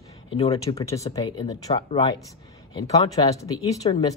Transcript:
in order to participate in the rites. In contrast, the Eastern